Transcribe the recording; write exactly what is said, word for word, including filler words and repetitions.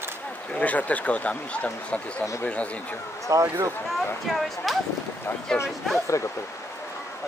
Ryszard też koło tam, idź tam z tamtej strony, bo już na zdjęciu. Cała grupa. Tak, Widziałeś nas? Tak, proszę. Którego to?